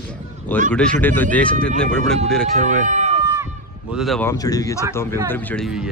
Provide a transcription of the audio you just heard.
और गुड्डे शुड्डे तो देख सकते हैं, इतने बड़े बड़े गुड्डे रखे हुए हैं। बहुत ज़्यादा आवाम चढ़ी हुई है छतों पे, उधर भी चढ़ी हुई है।